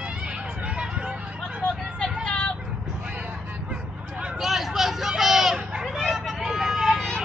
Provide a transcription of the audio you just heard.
Guys, where's your ball?